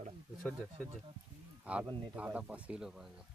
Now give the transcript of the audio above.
সহ্য সহ্য। আটা পাশিল।